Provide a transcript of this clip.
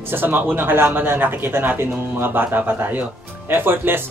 Isa sa mga unang halaman na nakikita natin nung mga bata pa tayo. Effortless.